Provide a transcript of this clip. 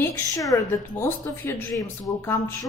Make sure that most of your dreams will come true.